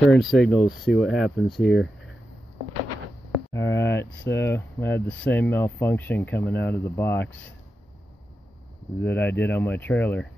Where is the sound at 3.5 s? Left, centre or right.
Centre.